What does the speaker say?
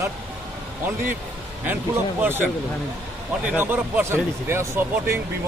Only handful of person, only number of person, they are supporting Bimal.